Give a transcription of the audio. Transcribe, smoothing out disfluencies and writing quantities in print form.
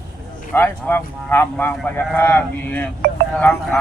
ขายความ Dhammaṃ pariyassāmi.